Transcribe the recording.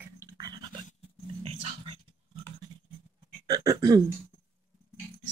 I don't know, but it's already long.